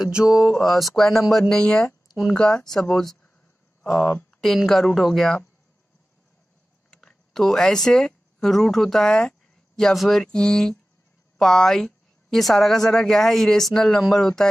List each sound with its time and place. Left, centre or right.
0.2 s speech: centre
0.6 s a woman's voice: centre
6.9 s a woman's voice: centre